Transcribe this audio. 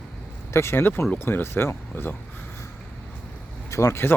택시 핸드폰을 놓고 내렸어요. 그래서 전화를 계속.